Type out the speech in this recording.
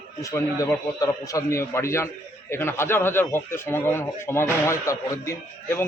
পুষ্পাঞ্জলি দেওয়ার পর তারা প্রসাদ নিয়ে বাড়ি যান। এখানে হাজার হাজার ভক্তের সমাগম হয় তার পরের দিন এবং।